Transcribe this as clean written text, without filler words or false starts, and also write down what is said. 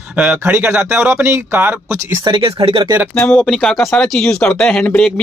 खड़ी कर जाते हैं और अपनी कार कुछ इस तरीके से खड़ी करके रखते हैं। वो अपनी कार का सारा चीज यूज करते हैं, हैंड ब्रेक भी।